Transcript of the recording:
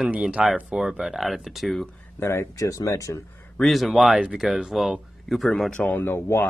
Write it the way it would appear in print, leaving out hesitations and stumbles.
In the entire four, but out of the two that I just mentioned. Reason why is because, well, you pretty much all know why.